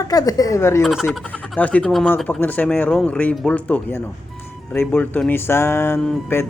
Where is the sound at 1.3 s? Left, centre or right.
Centre.